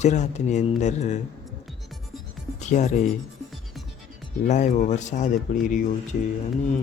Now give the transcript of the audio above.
ગુજરાતની અંદર અત્યારે લાઈવ વરસાદ પડી રહ્યો છે અને.